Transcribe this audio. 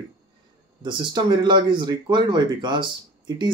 The SystemVerilog is required. Why? Because it is